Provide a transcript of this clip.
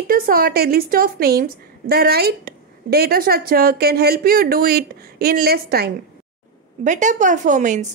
To sort a list of names, the right data structure can help you do it in less time. Better performance.